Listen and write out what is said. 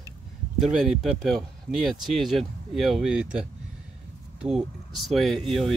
Drveni pepeo nije cijeđen i evo vidite, tu stoje i ovi.